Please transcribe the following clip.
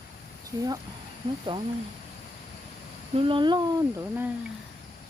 Tsis yog, lub tod na, lub loj loj ntawd na.